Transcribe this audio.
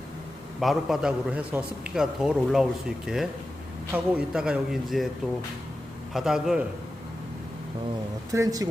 마룻바닥으로 해서 습기가 덜 올라올 수 있게 하고, 이따가 여기 이제 또 바닥을 트렌치.